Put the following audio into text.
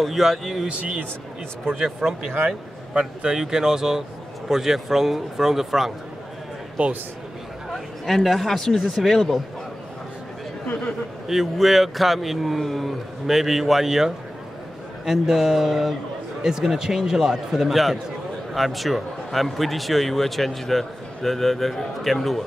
You see it's project from behind, but you can also project from the front, both. And how soon is this available? It will come in maybe 1 year. And it's going to change a lot for the market. Yeah, I'm sure. I'm pretty sure it will change the game rule.